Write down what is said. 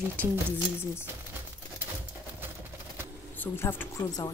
Treating diseases. So we have to close our